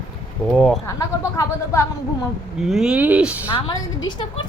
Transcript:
ও। রান্না করবো, খাবো দাবো, এখন ঘুমাবো। ইস। না, আমার যদি ডিস্টার্ব।